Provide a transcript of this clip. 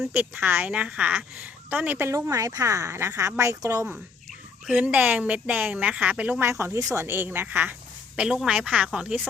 ปิดท้ายนะคะ ต้นนี้เป็นลูกไม้ผ่านะคะ ใบกลม พื้นแดงเม็ดแดงนะคะ เป็นลูกไม้ของที่สวนเองนะคะ เป็นลูกไม้ผ่าของที่ส